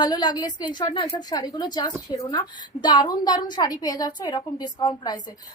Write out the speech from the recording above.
ভালো লাগলে স্ক্রিনশট না। এসব শাড়িগুলো জাস্ট ছেড়ো না, দারুণ দারুণ শাড়ি পেয়ে যাচ্ছ এরকম ডিসকাউন্ট প্রাইসে।